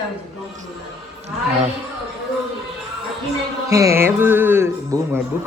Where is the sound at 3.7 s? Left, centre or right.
Centre.